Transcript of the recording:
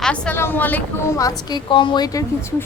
আসসালামু আলাইকুম। আজকে কম ওয়েটের কিছু